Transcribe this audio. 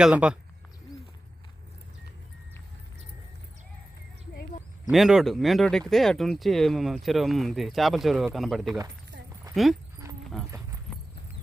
వెళ్దాంపా. Main road ఎక్కితే అటు నుంచి చెరువు, ఇది చేపల చెరువు కనపడుద్ది ఇక. పా.